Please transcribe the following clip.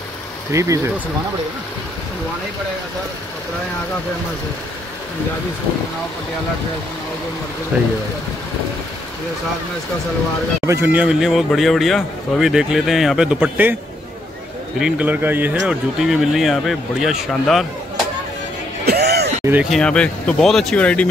3 piece है, तो सिलवाना पड़ेगा ना, सिलवाना ही पड़ेगा सर। कपड़ा यहाँ का फेमस है। पंजाबी सूट बनाओ, पटियाला ड्रेस बनाओ, जो मर्जी। सही है। ये साथ में इसका सलवार का। यहाँ पे चुन्नियाँ मिल रही है बहुत बढ़िया बढ़िया। तो अभी देख लेते हैं यहाँ पे दुपट्टे, ग्रीन कलर का ये है, और जूती भी मिल रही है यहाँ पे बढ़िया शानदार। ये देखिए यहाँ पे तो बहुत अच्छी वैरायटी।